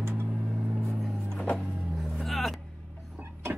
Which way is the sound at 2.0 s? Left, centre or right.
Centre.